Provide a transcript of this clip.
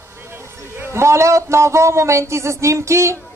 Моля отново моменти за снимки.